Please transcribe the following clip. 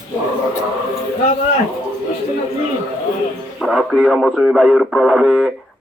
সক্রিয় মৌসুমী বায়ুর প্রভাবে।